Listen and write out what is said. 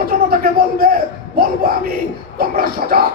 জনতাকে বলবো আমি, তোমরা সজাগ।